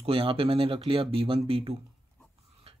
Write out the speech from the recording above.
को यहाँ पे मैंने रख लिया B1 B2।